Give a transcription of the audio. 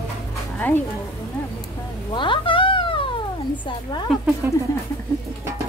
Ay, oo nga, bukal. Wow! Ang sarap!